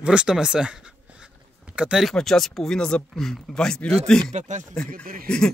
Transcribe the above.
Връщаме се. Катерихме час и половина за 20 минути. 15 минути.